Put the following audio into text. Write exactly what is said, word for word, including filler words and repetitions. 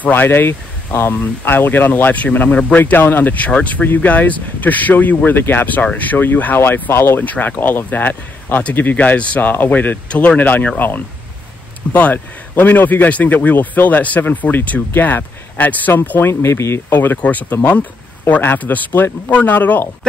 Friday, um, I will get on the live stream and I'm gonna break down on the charts for you guys to show you where the gaps are and show you how I follow and track all of that, uh, to give you guys uh, a way to, to learn it on your own. But let me know if you guys think that we will fill that seven forty-two gap at some point, maybe over the course of the month or after the split, or not at all.